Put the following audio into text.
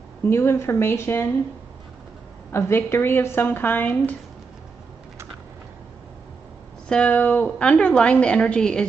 New information, a victory of some kind. So underlying the energy is